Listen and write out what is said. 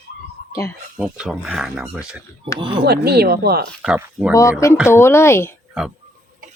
จ้ะ 625นะว่าซั่น งวดนี้บ่พ่อ ครับงวด บอก นี้ เป็นโตเลย ครับ